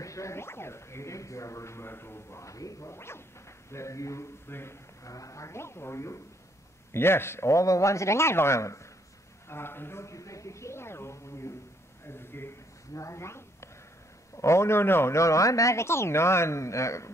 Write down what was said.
Said any governmental body that you think are for you? Yes, all the ones that are not violent. And don't you think it's when you advocate? Oh, no, I'm advocating non.